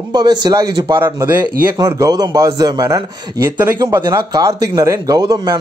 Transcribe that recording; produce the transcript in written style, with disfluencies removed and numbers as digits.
ரொம்பவே சிலாகிச்சு பாராட்டினது இயக்குனர் கௌதம் வாசுதேவ் மேனன். எத்தனைக்கும் பார்த்தீங்கன்னா கார்த்திக் நரேன் கௌதம் மேனன்.